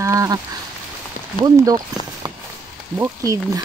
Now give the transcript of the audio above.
Bundok, bukid.